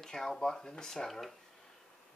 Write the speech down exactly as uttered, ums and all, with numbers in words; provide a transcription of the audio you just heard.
Cowl button in the center.